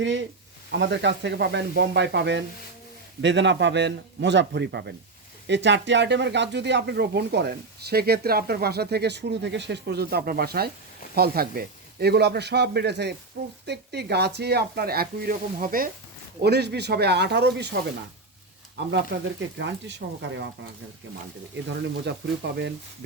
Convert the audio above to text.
আমাদের কাছ থেকে পাবেন, বোম্বাই পাবেন, বেদানা পাবেন, মোজাফফরি পাবেন। এই চারটি আইটেমের গাছ যদি আপনি রোপণ করেন, সেক্ষেত্রে আপনার বাসা থেকে শুরু থেকে শেষ পর্যন্ত আপনার বাসায় ফল থাকবে। এগুলো আপনার সব মিলেছে, প্রত্যেকটি গাছই আপনার একই রকম হবে, 19-20 হবে, 18-20 হবে না। আমরা আপনাদেরকে গ্যারান্টি সহকারে আপনাদেরকে মাল দেবো। এ ধরনের মোজাফফরিও পাবেন।